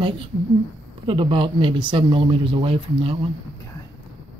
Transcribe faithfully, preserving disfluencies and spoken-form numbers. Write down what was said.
Make, put it about maybe seven millimeters away from that one. Okay.